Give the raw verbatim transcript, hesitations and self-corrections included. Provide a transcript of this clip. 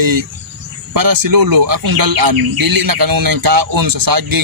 Para si Lolo akong dalan dili na kanunay kaon sa saging.